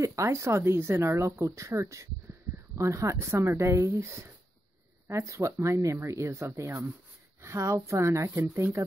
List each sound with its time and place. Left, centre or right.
0.0 s speech: right